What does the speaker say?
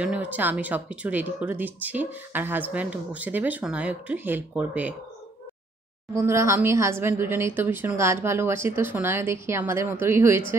জন্য হচ্ছে আমি সব কিছু রেডি করে দিচ্ছি, আর হাজব্যান্ড বসে দেবে, সোনাইও একটু হেল্প করবে। বন্ধুরা, আমি হাজব্যান্ড দুজনেই তো ভীষণ গাছ ভালোবাসি, তো সোনাইও দেখি আমাদের মতোই হয়েছে।